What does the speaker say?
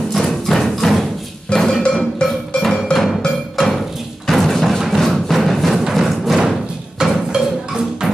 (no speech)